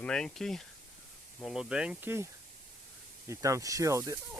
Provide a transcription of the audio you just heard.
Гарненький, молоденький. І там ще один.